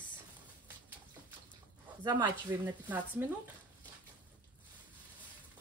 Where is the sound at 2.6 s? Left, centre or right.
Centre.